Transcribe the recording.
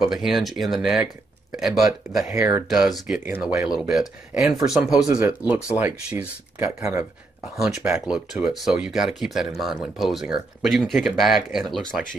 Of a hinge in the neck, but the hair does get in the way a little bit. And for some poses, it looks like she's got kind of a hunchback look to it, so you got to keep that in mind when posing her. But you can kick it back and it looks like she